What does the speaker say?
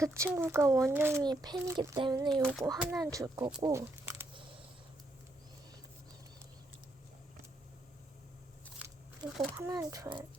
그 친구가 원영이 팬이기 때문에 요거 하나는 줄 거고, 이거 하나는 줘야.